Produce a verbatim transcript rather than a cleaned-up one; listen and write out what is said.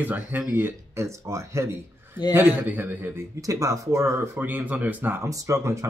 Are heavy as are heavy. Yeah. Heavy, heavy, heavy, heavy. You take about four four games on there, it's not. I'm struggling trying.